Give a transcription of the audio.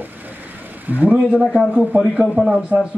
गुरु योजनाकारको परिकल्पना अनुसार।